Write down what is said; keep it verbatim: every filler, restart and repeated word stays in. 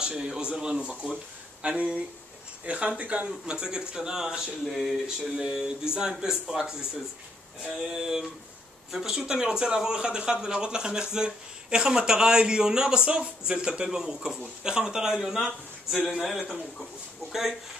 שעוזר לנו בקוד. אני הכנתי כאן מצגת קטנה של, של Design Best Practices, ופשוט אני רוצה לעבור אחד אחד ולהראות לכם איך זה, איך המטרה העליונה בסוף זה לטפל במורכבות. איך המטרה העליונה זה לנהל את המורכבות, אוקיי?